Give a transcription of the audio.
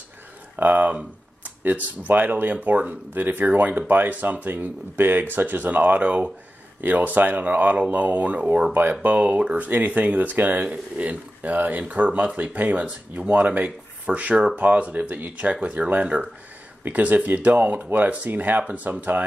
It's vitally important that if you're going to buy something big, such as an auto, sign on an auto loan or buy a boat or anything that's going to incur monthly payments, you want to make for sure positive that you check with your lender. Because if you don't, what I've seen happen sometimes